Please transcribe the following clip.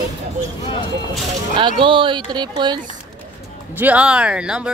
Agoy, 3 points. GR, number.